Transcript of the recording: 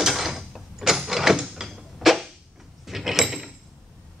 (no speech)